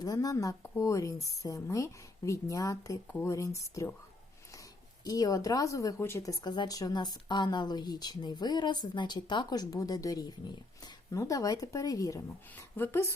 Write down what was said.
На корінь з 7 відняти корінь з 3. І одразу ви хочете сказати, що у нас аналогічний вираз, значить, також буде дорівнює. Ну, давайте перевіримо. Виписуємо.